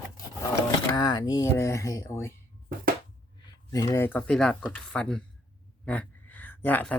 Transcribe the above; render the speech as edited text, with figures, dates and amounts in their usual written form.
ต่อจ้านี่เลย โอ้ย นี่เลยก็อดซิลล่ากดฟัน นะ ยะ